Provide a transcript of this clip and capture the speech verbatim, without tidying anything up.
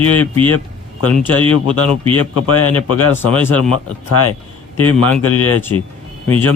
PF કર્મચારીઓ પોતાનું PF કપાય અને પગાર સમયસર મ- થાય તેવી માંગ કરી રહ્યા છે. મ્યુઝિયમ.